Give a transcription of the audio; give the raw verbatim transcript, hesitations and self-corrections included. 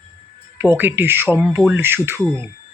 পকেটে সম্বল শুধু।